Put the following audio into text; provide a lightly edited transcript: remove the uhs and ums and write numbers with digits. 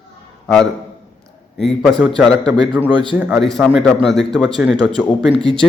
আর এই পাশে হচ্ছে আর একটা বেডরুম রয়েছে। আর এই সামনেটা আপনারা দেখতে পাচ্ছেন, এটা হচ্ছে ওপেন কিচেন।